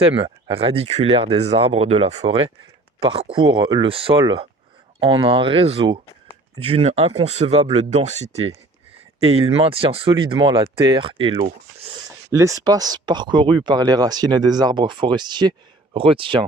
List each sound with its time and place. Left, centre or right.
0.0 s speech: right